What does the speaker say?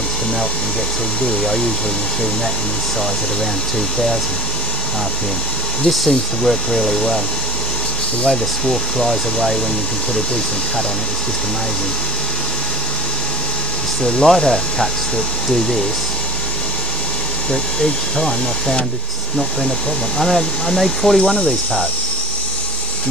To melt and gets all gooey, I usually machine that in this size at around 2000 RPM. This seems to work really well. The way the swarf flies away when you can put a decent cut on it is just amazing. It's the lighter cuts that do this, but each time I found it's not been a problem. I made 41 of these parts.